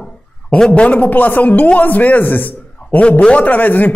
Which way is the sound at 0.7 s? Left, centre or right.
Left.